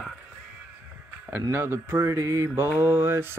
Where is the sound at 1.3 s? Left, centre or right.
Right.